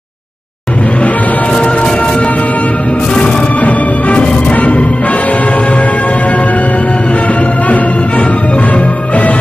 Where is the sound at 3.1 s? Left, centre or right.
Left.